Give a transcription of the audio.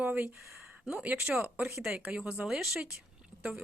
Ну, якщо орхідейка його залишить, то